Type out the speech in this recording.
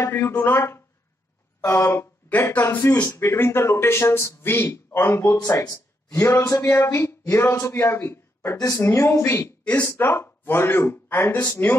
You do not get confused between the notations V on both sides. Here also we have V, here also we have V. But this new V is the volume and this new